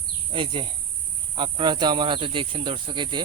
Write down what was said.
এই যে আপনারা হয়তো আমার হাতে দেখছেন দর্শক, এই যে।